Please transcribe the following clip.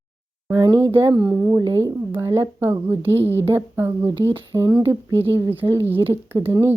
மனித மூளை வலப்பகுதி, இடப்பகுதி ரெண்டு பிரிவுகள் இருக்குதுன்னு.